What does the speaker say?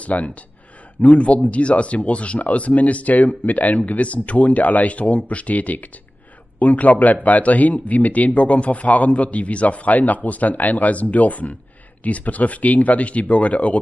Russland. Nun wurden diese aus dem russischen Außenministerium mit einem gewissen Ton der Erleichterung bestätigt. Unklar bleibt weiterhin, wie mit den Bürgern verfahren wird, die visafrei nach Russland einreisen dürfen. Dies betrifft gegenwärtig die Bürger der